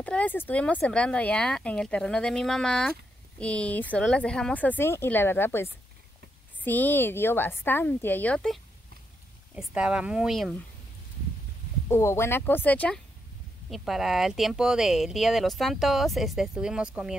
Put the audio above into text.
Otra vez estuvimos sembrando allá en el terreno de mi mamá y solo las dejamos así y la verdad pues sí dio bastante ayote. Estaba muy, hubo buena cosecha y para el tiempo del Día de los Santos estuvimos comiendo.